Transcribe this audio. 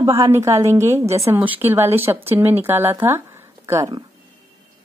बाहर निकालेंगे, जैसे मुश्किल वाले शब्द चिन्ह में निकाला था कर्म।